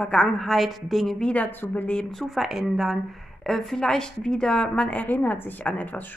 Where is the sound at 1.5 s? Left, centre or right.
Left.